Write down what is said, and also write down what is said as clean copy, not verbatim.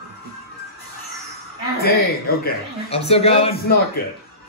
Dang, okay. I'm still going. That's not good.